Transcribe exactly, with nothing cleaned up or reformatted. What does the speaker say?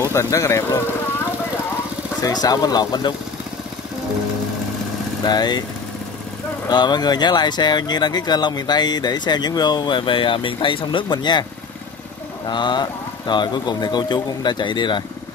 Tình rất là đẹp luôn. Xì sáu bánh lọt bánh đúc. Đấy. Rồi mọi người nhớ like, share như đăng ký kênh Long Miền Tây để xem những video về, về miền Tây sông nước mình nha. Đó. Rồi cuối cùng thì cô chú cũng đã chạy đi rồi.